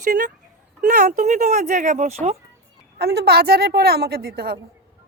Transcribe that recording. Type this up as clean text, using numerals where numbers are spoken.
না না, তুমি তোমার জায়গায় বসো, আমি তো বাজারের পরে আমাকে দিতে হবে।